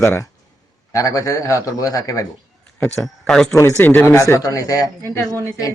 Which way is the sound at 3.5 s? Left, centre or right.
Left.